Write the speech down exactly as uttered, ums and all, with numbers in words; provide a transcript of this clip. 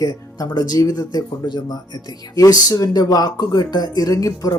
നമ്മുടെ ജീവിതത്തെ കൊണ്ടുചെന്ന് എത്തിക്കും. യേശുവിന്റെ വാക്കുകേട്ട് ഇറങ്ങിപ്പുറ.